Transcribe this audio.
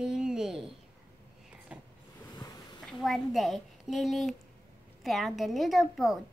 Lily. One day, Lily found a little boat.